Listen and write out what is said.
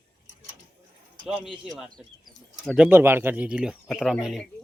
જબ્બર વાળ કરી દીધી લ્યો પતરા મેલી.